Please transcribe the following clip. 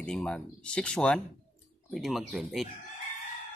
Pwedeng mag 6-1, pwedeng mag 12-8.